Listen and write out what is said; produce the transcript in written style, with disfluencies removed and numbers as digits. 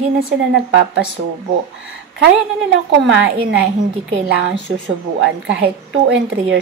Hindi na sila nagpapasubo. Kaya na nilang kumain na hindi kailangan susubuan kahit 2 and 3 years.